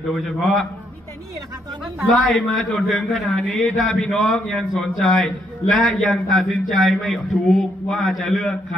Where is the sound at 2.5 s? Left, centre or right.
Centre.